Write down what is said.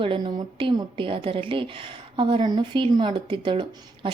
ಮುಟ್ಟಿ ಮುಟ್ಟಿ ಅದರಲ್ಲಿ ಅವರನ್ನು ಫೀಲ್ ಮಾಡುತ್ತಿದ್ದಳು.